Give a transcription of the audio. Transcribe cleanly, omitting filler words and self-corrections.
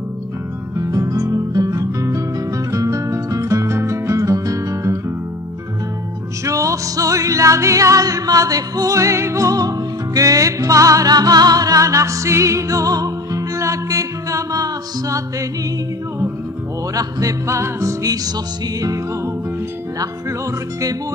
Yo soy la de alma de fuego que para amar ha nacido, la que jamás ha tenido horas de paz y sosiego, la flor que muere.